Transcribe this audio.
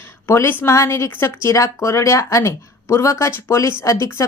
Police મહાનિરીક્ષક Chirag Kordia અને પૂર્વ Kutch police અધિક્ષક.